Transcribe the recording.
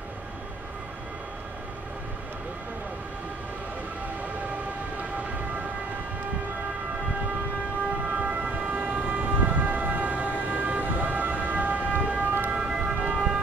(no speech)